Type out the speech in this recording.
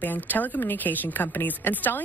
Telecommunication companies installing.